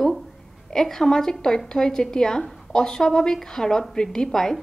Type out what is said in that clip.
এক সামাজিক তথ্যই যেতিয়া অস্বাভাৱিক হাৰত বৃদ্ধি পায়।